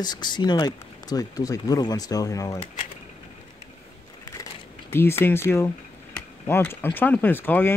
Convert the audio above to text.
Discs, you know, like those like little ones though, you know, like these things, yo. Well, I'm trying to play this car game.